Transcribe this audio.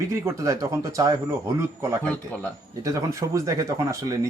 বিক্রি করতে যায় তখন তো চায় হলো হলুদ কলা খাইতে। হলুদ কলা। এটা যখন সবুজ দেখে তখন আসলে।